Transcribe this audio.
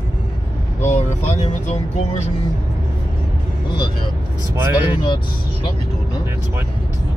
So, wir fahren hier mit so einem komischen. Was ist das hier? 200 Schlag mich tot, ne? Ne, 2.